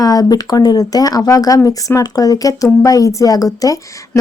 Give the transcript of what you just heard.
ಬಿಟ್ಕೊಂಡಿರುತ್ತೆ. ಆವಾಗ ಮಿಕ್ಸ್ ಮಾಡ್ಕೊಳ್ಳೋದಕ್ಕೆ ತುಂಬ ಈಸಿ ಆಗುತ್ತೆ.